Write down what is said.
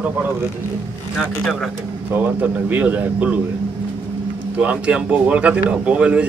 પાડો લીધું છે. ના, ખીચામાં રાખે. તો વાંધો નહીં, વિયો જાય, ખુલ્લું છે. તું આમથી આમ બહુ ઓળખાતી ને મોબાઈલ.